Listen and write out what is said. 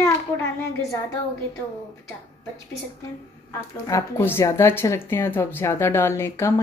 आपको डालना है, अगर ज़्यादा हो गए तो वो बच भी सकते हैं। आप लोग आपको ज़्यादा अच्छे लगते हैं तो आप ज़्यादा डाल लें, कम।